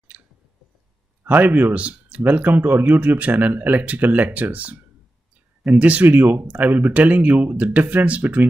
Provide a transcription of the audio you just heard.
Hi viewers, welcome to our YouTube channel Electrical Lectures. In this video, I will be telling you the difference between